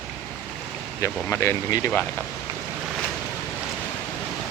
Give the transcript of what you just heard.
เดี๋ยวผมมาเดินตรงนี้ดีกว่านะครับ